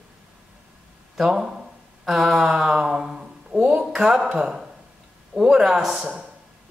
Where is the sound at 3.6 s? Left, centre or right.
Right.